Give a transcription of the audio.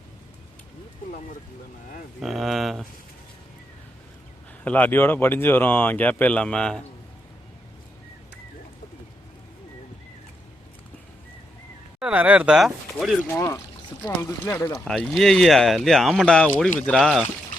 இழுப்பு இல்லாமல் இருக்குல்லண்ணே. ஆ. எல்லாம் அடியோட படிஞ்சு வரும், கேப்பே இல்லாமல். நிறைய எடுத்தா? ஓடி இருக்கும். சிப்பம் வந்துச்சுன்னா இடையில. ஐயா இல்லையா? ஆமாடா, ஓடி போச்சுடா.